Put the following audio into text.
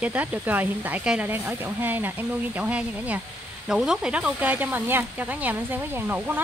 Chơi Tết được rồi. Hiện tại cây là đang ở chậu 2 nè, em nuôi như chậu 2 nha cả nhà. Nụ thuốc thì rất ok cho mình nha. Cho cả nhà mình xem cái dàn nụ của nó.